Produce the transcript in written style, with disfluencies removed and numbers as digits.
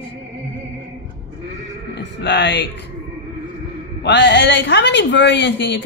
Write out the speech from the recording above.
It's like, what? Like, how many versions can you